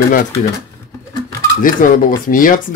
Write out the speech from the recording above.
Надфилем. Здесь надо было смеяться.